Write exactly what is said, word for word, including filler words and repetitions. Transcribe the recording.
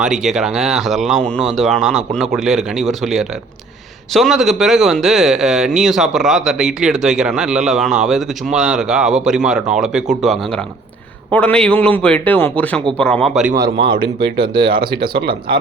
மாறி கேட்குறாங்க. அதெல்லாம் ஒன்றும் வந்து வேணாம், நான் குன்னக்குடியிலே இருக்கேன்னு இவர் சொல்லிடுறாரு. சொன்னதுக்கு பிறகு வந்து நீயும் சாப்பிட்றா, தட்டை இட்லி எடுத்து வைக்கிறேன்னா, இல்லை இல்லை வேணாம், அவள் எதுக்கு சும்மா தான் இருக்கா, அவள் பரிமாறட்டும், அவளை போய் கூட்டு வாங்கங்கிறாங்க. உடனே இவங்களும் போயிட்டு உன் புருஷன் கூப்பிட்றாமா பரிமாறுமா அப்படின்னு போயிட்டு வந்து அரசிட்ட சொல்ல.